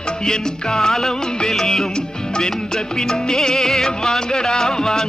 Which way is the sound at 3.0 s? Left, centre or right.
Centre.